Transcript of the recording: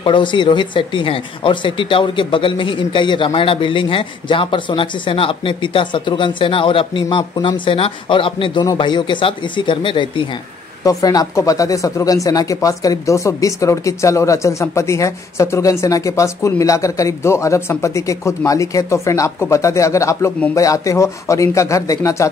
पड़ोसी रोहित शेट्टी हैं और शेट्टी टावर के बगल में ही इनका ये रामायणा बिल्डिंग है, जहां पर सोनाक्षी सिन्हा अपने पिता शत्रुघ्न सिन्हा और अपनी मां पूनम सिन्हा और अपने दोनों भाइयों के साथ इसी घर में रहती हैं। तो फ्रेंड आपको बता दें, शत्रुघ्न सिन्हा के पास करीब 220 करोड़ की चल और अचल संपत्ति है। शत्रुघ्न सिन्हा के पास कुल मिलाकर करीब 2 अरब संपत्ति के खुद मालिक है। तो फ्रेंड आपको बता दें, अगर आप लोग मुंबई आते हो और इनका घर देखना चाहते